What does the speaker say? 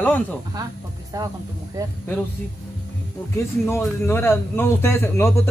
Alonso. Ajá, porque estaba con tu mujer. Pero sí, ¿por qué si no era, no ustedes, no?